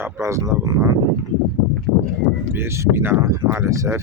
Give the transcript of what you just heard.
Çaprazında bulunan bir bina maalesef.